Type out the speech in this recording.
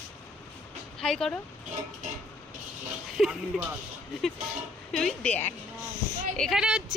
High করো। তুই দেখ, এখানে হচ্ছে।